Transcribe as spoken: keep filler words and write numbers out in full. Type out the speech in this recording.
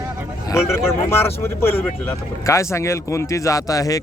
World record म्हणजे महाराष्ट्रामध्ये पहिलेच भेटलेलं आतापर्यंत. काय सांगेल, कोणती जात आहे?